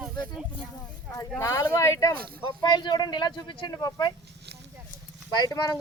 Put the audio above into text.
నాలుగో ఐటమ్ బొప్పాయిలు చూడండి, ఇలా చూపించండి బొప్పాయి. బయట మనం.